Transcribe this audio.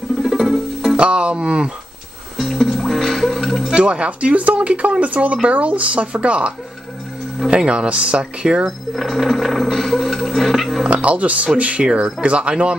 Do I have to use Donkey Kong to throw the barrels? I forgot. Hang on a sec here. I'll just switch here, because I know